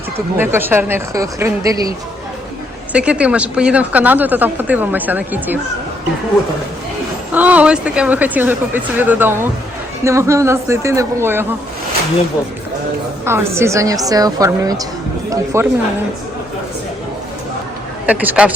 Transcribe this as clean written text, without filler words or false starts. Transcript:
Тут некошерних хренделів. Це кити, ми ж поїдемо в Канаду, то там подивимося на китів. А, ось таке ми хотіли купити собі додому. Не могли в нас знайти, не було його. Не було. А ось в цій зоні все оформлюють. В такій формі вони. Так і шкафчик.